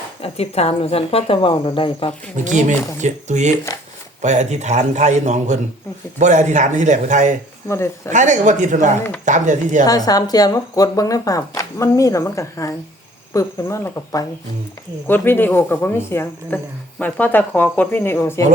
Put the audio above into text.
อธิษฐานว่าซั่นพอแต่เว้าแล้วได้ปั๊บ เมื่อกี้แม่เจตุ้ยไปอธิษฐานไทยน้องเพิ่นบ่ได้อธิษฐานที่แรกไปไทย บ่ได้ ไทยได้ก็บ่ติดเพิ่นว่าสามเที่ยสี่เที่ย ถ่ายสามเที่ยมากดเบิ่งในภาพ มันมีแล้วมันก็หายปึบขึ้นมาแล้วก็ไป กดวิดีโอก็บ่มีเสียงแต่หมายพอแต่ขอกดวิดีโอเสียง